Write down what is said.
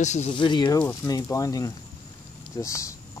This is a video of me binding this.